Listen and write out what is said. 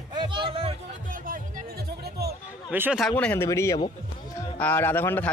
বেশি সময় থাকবো না, এখান থেকে বেরিয়ে যাবো, আর আধা ঘন্টা।